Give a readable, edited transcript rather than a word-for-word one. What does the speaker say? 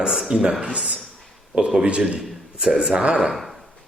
I napis? Odpowiedzieli: Cezara.